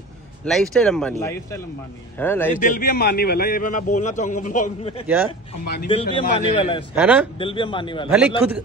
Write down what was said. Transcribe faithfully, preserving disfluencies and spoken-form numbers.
Lifestyle Ambani. Lifestyle Ambani है, lifestyle. दिल भी अंबानी वाला, ये मैं बोलना चाहूंगा ब्लॉग में। क्या? अंबानी दिल भी अंबानी वाला है, है ना? दिल भी अंबानी वाला, भले खुद।